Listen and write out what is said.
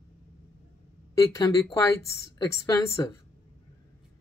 It can be quite expensive.